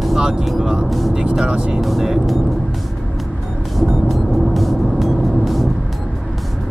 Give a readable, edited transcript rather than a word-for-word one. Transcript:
パーキングができたらしいので。